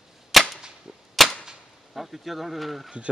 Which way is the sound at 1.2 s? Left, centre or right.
Centre.